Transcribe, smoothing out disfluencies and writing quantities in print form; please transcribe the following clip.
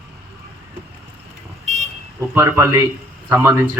ఉప్పరపల్లి సంబంధించిన.